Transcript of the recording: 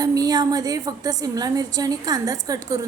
मी यामध्ये फक्त सिमला मिरची आणि कांदाच कट करून.